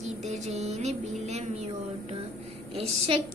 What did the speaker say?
Gideceğini bilemiyordu. Eşek.